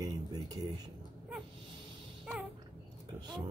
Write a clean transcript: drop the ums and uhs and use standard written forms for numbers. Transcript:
Game vacation. Because